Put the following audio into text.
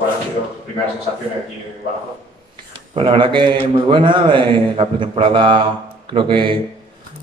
¿Cuáles han sido tus primeras sensaciones aquí en Badajoz? Pues la verdad que muy buena, la pretemporada creo que